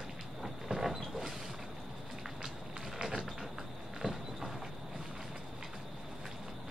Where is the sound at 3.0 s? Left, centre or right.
Right.